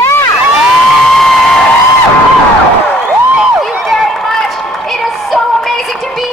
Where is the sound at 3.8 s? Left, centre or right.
Centre.